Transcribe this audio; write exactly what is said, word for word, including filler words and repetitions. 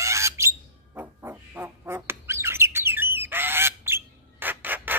(no speech)